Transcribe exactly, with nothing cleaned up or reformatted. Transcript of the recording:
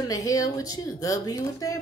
The hell with you. Go be with that.